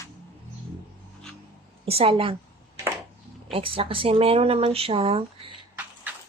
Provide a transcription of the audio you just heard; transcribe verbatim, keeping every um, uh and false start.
Isa lang. Extra kasi meron naman siyang.